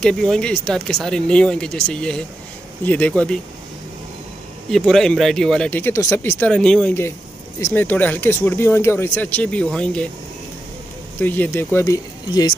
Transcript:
के भी होंगे, इस टाइप के सारे नहीं होंगे। जैसे ये है, ये देखो अभी ये पूरा एम्ब्रॉयडरी वाला, ठीक है। तो सब इस तरह नहीं होंगे, इसमें थोड़े हल्के सूट भी होंगे और इससे अच्छे भी होंगे। तो ये देखो अभी ये।